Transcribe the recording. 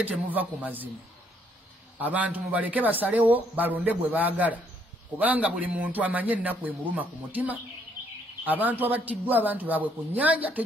Temuva ku mazima. Abantu mubaleke basalewo, balonde gwe baagala, kubanga buli muntu amanye ennaku emuluma ku mutima. Abantu abattiddwa abantu baabwe ku nnyanja.